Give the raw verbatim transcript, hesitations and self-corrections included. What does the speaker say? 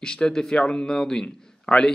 اشتد فعل ماض عليه.